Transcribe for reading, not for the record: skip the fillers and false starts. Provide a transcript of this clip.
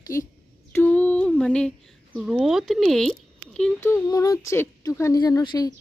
একটু মানে রোদ নেই, কিন্তু মনে হচ্ছে একটুখানি যেন সেই।